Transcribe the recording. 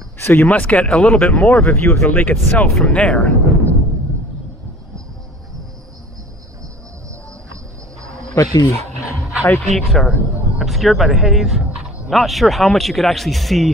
So you must get a little bit more of a view of the lake itself from there. But the high peaks are obscured by the haze. Not sure how much you could actually see.